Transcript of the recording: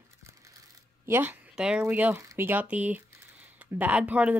Yeah, there we go. We got the bad part of the